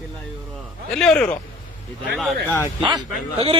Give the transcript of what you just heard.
ಎಲ್ಲಿ ಅವರು ಇವರು? ಇದೆಲ್ಲ ಅಡ್ಡ ಹಾಕಿ. ತೆಗೀರಿ.